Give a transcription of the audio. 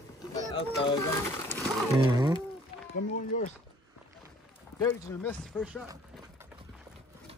Come on, yours. There, you missed first shot.